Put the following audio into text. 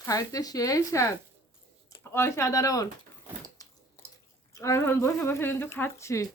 খাইতে সেই স্বাদ, অসাধারণ। আর এখন বসে বসে কিন্তু খাচ্ছি।